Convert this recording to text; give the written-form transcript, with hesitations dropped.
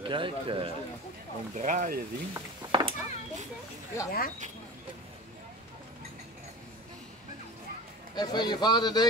Kijk, dan draaien die. Ja. Even aan je vader denken.